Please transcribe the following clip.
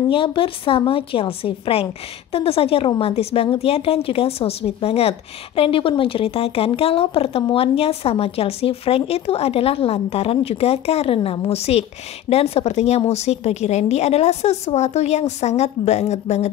Bersama Chelsea Frank. Tentu saja romantis banget ya dan juga so sweet banget. Randy pun menceritakan kalau pertemuannya sama Chelsea Frank itu adalah lantaran juga karena musik. Dan sepertinya musik bagi Randy adalah sesuatu yang sangat banget banget.